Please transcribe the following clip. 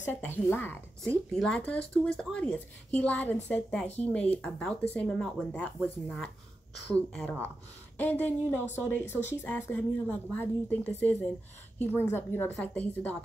Said that he lied. See, he lied to us too as the audience. He lied and said that he made about the same amount when that was not true at all. And then, you know, so she's asking him, you know, like, why do you think this is? And he brings up, you know, the fact that he's adopted.